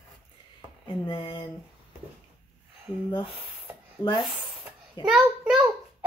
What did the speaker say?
And then less. Yeah. No, no.